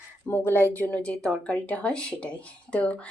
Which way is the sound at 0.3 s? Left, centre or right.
Left.